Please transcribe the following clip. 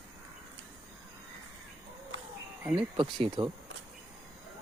अनेक पक्षी आहेत हो.